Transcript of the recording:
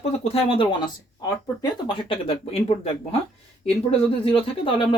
কোথায় আমাদের ওয়ান আছে, আউটপুট নিয়ে তো পাশেরটাকে দেখবো, ইনপুট দেখবো। হ্যাঁ, ইনপুটে যদি জিরো থাকে তাহলে আমরা